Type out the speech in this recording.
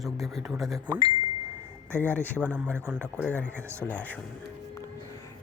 দিয়ে ভিডিওটা দেখুন, দেখে গাড়ি সেবা নাম্বারে কন্ট্যাক্ট করে গাড়ির কাছে চলে আসুন।